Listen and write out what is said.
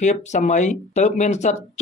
ភាពសាមី ទើបមានសិទ្ធិ។